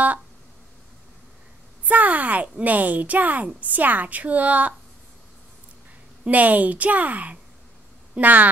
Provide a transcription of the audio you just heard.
在哪站下车？哪站？哪。